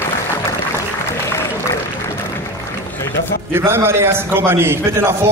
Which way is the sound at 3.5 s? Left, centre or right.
Right.